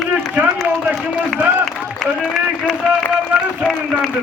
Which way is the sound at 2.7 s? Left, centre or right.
Centre.